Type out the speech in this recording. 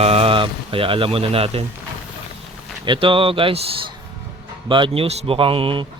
Kaya alam muna natin. Ito guys, bad news, mukhang